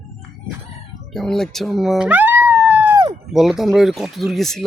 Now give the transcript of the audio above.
কেমন লাগছে মাম্মা? বলো তো আমরা কত দূর গেছিলাম?